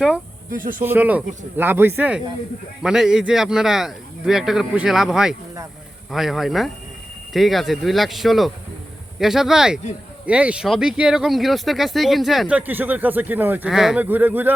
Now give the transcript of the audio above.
216। 16 লাভ হইছে? মানে এই যে আপনারা দুই একটা করে পুষে লাভ হয়? হয় হয় না? ঠিক আছে, 2,16,000। এরশাদ ভাই, এই সবই কি এরকম গৃহস্থের কাছ থেকে কিনছেন? প্রত্যেকটা কৃষকের কাছে কিনা হয়েছে। গ্রামে ঘুরে ঘুরে।